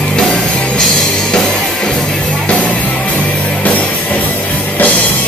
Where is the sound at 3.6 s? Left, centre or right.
Left.